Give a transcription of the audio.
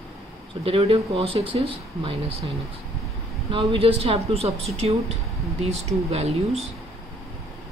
So derivative of cos x is minus sin x. Now we just have to substitute these two values.